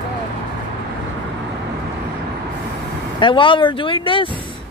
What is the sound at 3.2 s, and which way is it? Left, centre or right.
Speech, left.